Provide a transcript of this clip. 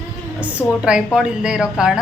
So tripod ಇಲ್ಲದೆ ಇರೋ ಕಾರಣ.